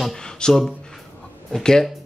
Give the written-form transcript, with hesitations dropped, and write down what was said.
So okay.